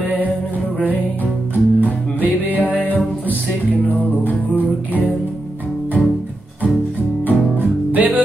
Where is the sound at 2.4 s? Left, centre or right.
Left.